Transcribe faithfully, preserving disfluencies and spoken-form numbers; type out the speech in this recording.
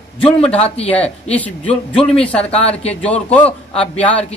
जुल्म ढाती है। इस जुल्मी सरकार के जोर को अब बिहार की।